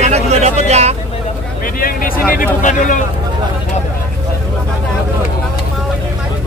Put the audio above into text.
Sana juga dapat ya. Media yang di sini dibuka dulu.